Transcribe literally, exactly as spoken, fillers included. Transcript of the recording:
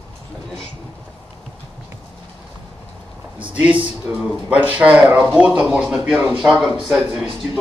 Конечно. Здесь большая работа, можно первым шагом писать завести.